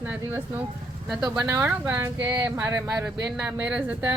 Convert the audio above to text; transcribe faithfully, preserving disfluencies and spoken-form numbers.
ના દિવસનું નહોતો બનાવવાનો, કારણ કે મારે મારે બેનના મેરેજ હતા.